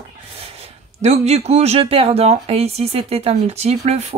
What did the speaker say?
Donc du coup, jeu perdant. Et ici, c'était un multiple.